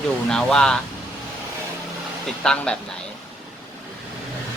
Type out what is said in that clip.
ดูนะว่า ติดตั้งแบบไหน